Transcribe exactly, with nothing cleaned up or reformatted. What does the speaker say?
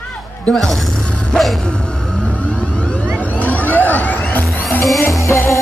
Nummer elf. Hey! Yeah! Ik ben.